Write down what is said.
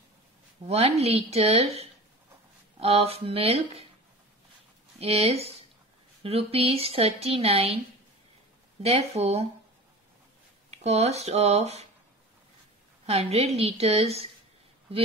1 liter of milk is rupees 39. Therefore, cost of 100 liters will